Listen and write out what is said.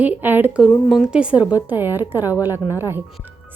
Add करून मग ते सरबत तयार करावं लागणार आहे.